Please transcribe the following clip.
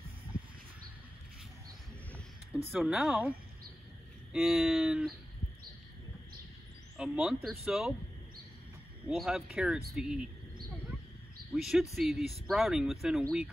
And so now, in a month or so, we'll have carrots to eat. We should see these sprouting within a week.